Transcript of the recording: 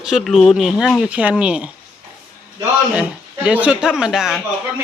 ชุดหรูนี่ยังอยู่แค่นี้ เดี๋ยวชุดธรรมดา